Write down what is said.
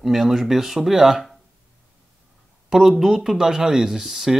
Menos B sobre A. Produto das raízes C.